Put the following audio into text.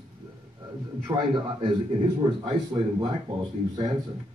Trying to, as in his words, isolate and blackball Steve Sanson.